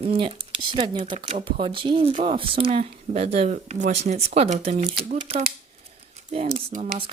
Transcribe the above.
Mnie średnio tak obchodzi, bo w sumie będę właśnie składał tę minifigurkę, więc no maska.